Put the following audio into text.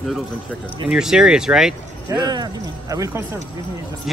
Noodles and chicken. And you're serious, right? Yeah, give me. I will conserve. Give me just.